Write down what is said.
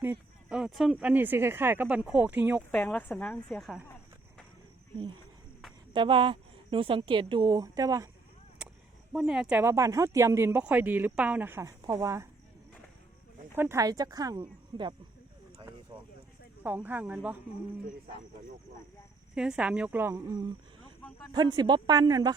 นี่เออส่วนอันนี้สิคล้ายๆกับบันโคกที่ยกแปลงลักษณะจั่งเสียค่ะ นี่ แต่ว่าหนูสังเกตดูแต่ว่า บ่แน่ใจว่าบ้านเฮาเตรียมดินบ่ค่อยดีหรือเปล่านะคะ เพราะว่า เพิ่นไถจักครั้งแบบ ไถสอง สองครั้งนั่นบ่ เทื่อที่สามก็ยกล่อง เที่ยสามยกล่อง เพิ่นสิบ่ปั้นนั่นบ่